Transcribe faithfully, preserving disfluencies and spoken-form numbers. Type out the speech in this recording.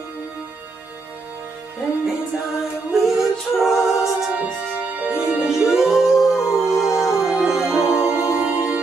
And I will trust in you.